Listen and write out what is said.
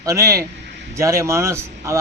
અને જ્યારે માણસ આવા